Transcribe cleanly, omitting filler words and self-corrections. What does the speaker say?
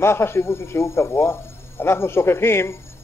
מה החשיבות של שיעור קבוע? אנחנו שוכחים.